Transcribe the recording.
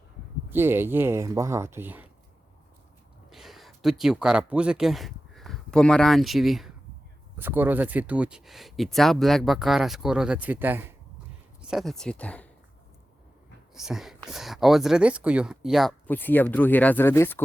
Є, багато є. Тут ті карапузики помаранчеві скоро зацвітуть. І ця Блек Бакара скоро зацвіте. Все зацвіте. Все. А от з редискою я посіяв другий раз редиску.